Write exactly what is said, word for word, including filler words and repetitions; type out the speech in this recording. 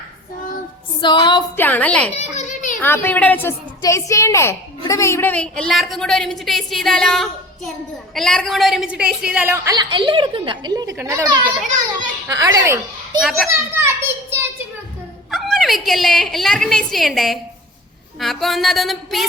Soft ആണല്ലേ? ആ, അപ്പൊ ഇവിടെ വെച്ച് ടേസ്റ്റ് ചെയ്യണ്ടേ? ഇവിടെ വേ, ഇവിടെ വേ. എല്ലാവർക്കും കൂടെ ഒരുമിച്ച് ടേസ്റ്റ് ചെയ്താലോ? എല്ലാവർക്കും കൂടെ ഒരുമിച്ച് ടേസ്റ്റ് ചെയ്താലോ? അല്ല, എല്ലാം എടുക്കണ്ട, എല്ലാം എടുക്കണ്ട, അത് അവിടെ ഇരിക്കട്ടെ. ആ, അവിടെ വേ. അപ്പൊ അങ്ങനെ വെക്കല്ലേ, എല്ലാവർക്കും ടേസ്റ്റ് ചെയ്യണ്ടേ? ആ, അപ്പൊ ഒന്ന് അതൊന്ന് പീസ്.